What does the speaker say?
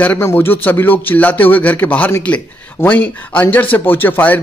घर में मौजूद सभी लोग चिल्लाते हुए घर के बाहर निकले। वहीं अंजड़ से पहुंचे फायर।